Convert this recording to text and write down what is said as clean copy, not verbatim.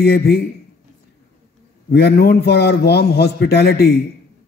लिए भी। We are known for our warm hospitality.